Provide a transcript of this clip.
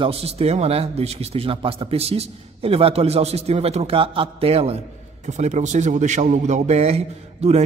O sistema, né, desde que esteja na pasta PSYS, ele vai atualizar o sistema e vai trocar a tela. Que eu falei para vocês, eu vou deixar o logo da OBR durante